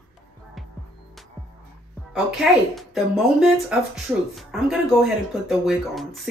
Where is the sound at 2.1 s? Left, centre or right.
Centre.